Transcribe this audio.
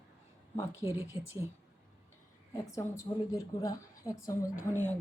মাখিয়ে রেখেছি। 1 চামচ হলুদের গুঁড়া, 1 চামচ ধনিয়া।